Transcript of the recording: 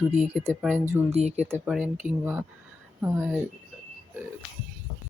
দিয়ে খেতে পারেন, ঝোল দিয়ে খেতে পারেন, কিংবা।